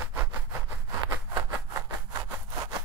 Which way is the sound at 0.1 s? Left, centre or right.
Right.